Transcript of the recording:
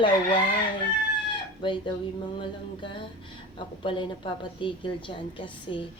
Laway. By the way, mga langga, ako pala ay napapatigil dyan kasi.